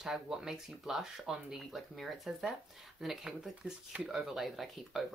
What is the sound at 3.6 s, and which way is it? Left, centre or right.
Speech, right.